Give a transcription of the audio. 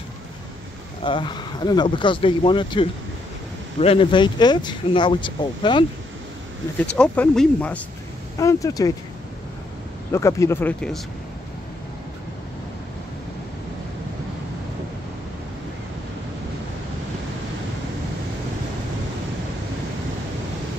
I don't know, because they wanted to renovate it, and now it's open. And if it's open, we must enter to it. Look how beautiful it is.